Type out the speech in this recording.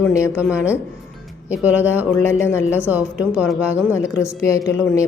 ഉണ്ണിയപ്പമാണ്. ഇപ്പോൾ അതാ ഉള്ളെല്ലാം നല്ല സോഫ്റ്റും പുറഭാഗം നല്ല ക്രിസ്പി ആയിട്ടുള്ള.